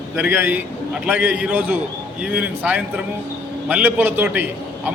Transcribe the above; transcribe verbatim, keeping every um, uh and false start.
జరిగాయి. అట్లాగే ఈరోజు ఈవినింగ్ సాయంత్రము మల్లెపూలతోటి.